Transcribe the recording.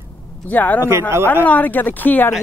Yeah, I don't know how to get the key out of